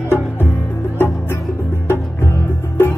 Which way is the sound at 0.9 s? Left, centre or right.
Left.